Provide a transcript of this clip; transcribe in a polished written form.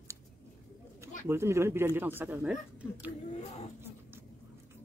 भोलि चाहिँ मिल्यो भने बिरयानी लिएर आउँछ साथीहरूमा है।